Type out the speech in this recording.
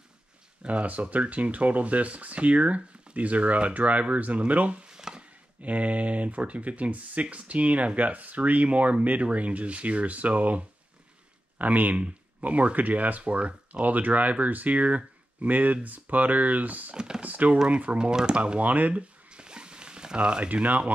So 13 total discs here. These are drivers in the middle. And 14, 15, 16. I've got 3 more mid-ranges here. So, I mean, what more could you ask for? All the drivers here, mids, putters, still room for more if I wanted. I do not want